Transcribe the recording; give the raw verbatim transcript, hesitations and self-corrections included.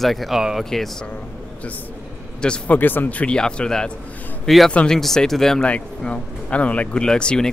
Like, oh, okay, so just just focus on three D after that. Do you have something to say to them, like, you know, I don't know, like good luck, see you next